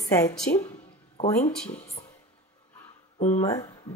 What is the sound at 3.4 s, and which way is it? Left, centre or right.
Speech, centre.